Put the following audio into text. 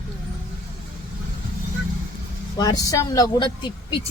వర్షంలో కూడా తిప్పి.